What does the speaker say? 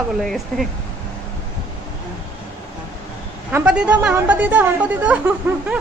পাগল হয়ে গেছে। হাম্পা দিয়ে দাও মা, হাম্পা দিয়ে দাও, হাম্পা দিয়ে দাও।